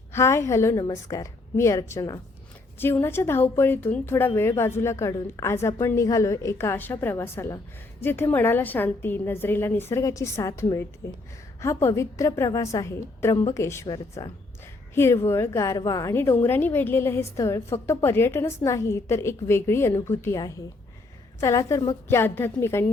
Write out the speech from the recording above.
हाय, hello, नमस्कार. मी अर्चना. जीवनाच्या धावपळीतून थोडा वेळ बाजूला काढून आज आपण निघालोय एका अशा प्रवासाला, जिथे मनाला शांती, नजरेला निसर्गाची साथ मिळते. हा पवित्र प्रवास आहे त्र्यंबकेश्वरचा. हिरवळ, गारवा आणि डोंगरांनी वेढलेलं हे स्थळ फक्त पर्यटनच नाही, तर एक वेगळी अनुभूती आहे. चला तर मग या आध्यात्मिक आणि